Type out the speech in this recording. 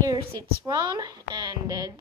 Here sits Ron, and